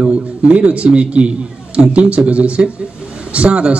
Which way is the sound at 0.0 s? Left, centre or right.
Right.